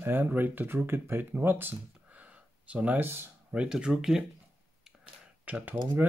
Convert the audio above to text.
And rated rookie Peyton Watson. So nice rated rookie. Chet Holmgren.